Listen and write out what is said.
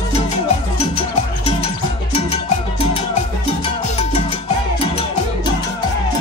(no speech)